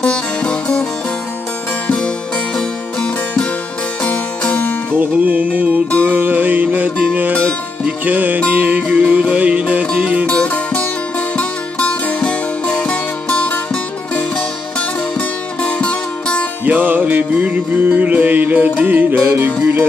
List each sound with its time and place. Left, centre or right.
0.0 s music: left
1.9 s music: left
4.9 s music: right
10.2 s music: left
16.6 s music: right